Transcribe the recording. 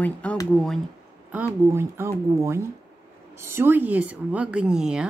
Огонь, огонь, огонь. Все есть в огне.